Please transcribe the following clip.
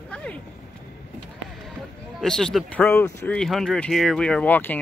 Hi. This is the Pro 300 here. We are walking.